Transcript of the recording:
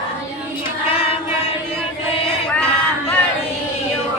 Kambli.